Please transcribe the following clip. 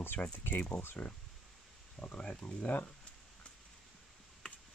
Thread the cable through. I'll go ahead and do that.